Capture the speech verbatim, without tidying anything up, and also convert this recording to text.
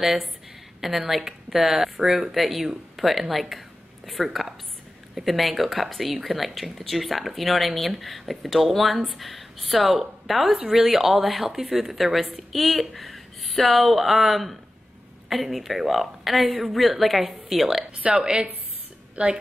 Lettuce, and then like the fruit that you put in like the fruit cups, like the mango cups that you can like drink the juice out of, you know what I mean? Like the Dole ones. So that was really all the healthy food that there was to eat. So um, I didn't eat very well, and I really, like, I feel it. So it's like